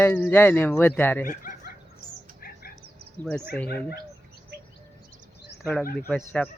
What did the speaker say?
જાય ને એમ વધારે બસ. થોડાક દી પછી શાક.